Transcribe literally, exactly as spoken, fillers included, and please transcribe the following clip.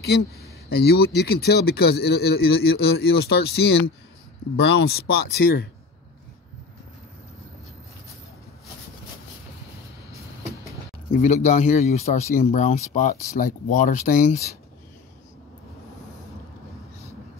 And you you can tell because it'll, it'll, it'll, it'll, it'll start seeing brown spots here. If you look down here, you start seeing brown spots like water stains.